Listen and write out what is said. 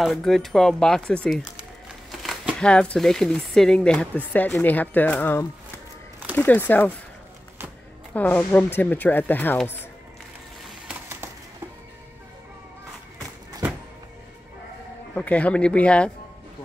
A good 12 boxes to have so they can be sitting. They have to set and they have to get themselves room temperature at the house. Okay, how many do we have?